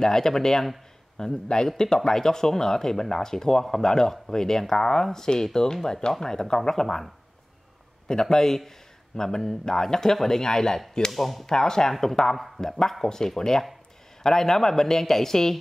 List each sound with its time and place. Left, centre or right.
0.0 s speech: centre
8.1 s a man's voice: centre
11.1 s speech: centre
11.4 s speech: left